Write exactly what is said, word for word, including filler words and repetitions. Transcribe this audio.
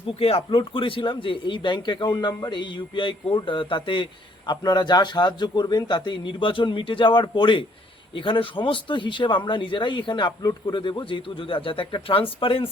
ফেসবুকে আপলোড করেছিলাম যে এই bank account number, এই ইউপিআই কোড, তাতে আপনারা যা সাহায্য করবেন তাতে নির্বাচন মিটে যাওয়ার পরে এখানে সমস্ত হিসেব আমরা নিজেরাই এখানে আপলোড করে দেবো, যেহেতু যদি যাতে একটা ট্রান্সপারেন্সি।